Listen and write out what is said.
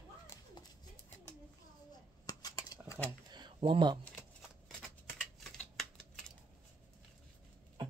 Okay, one more.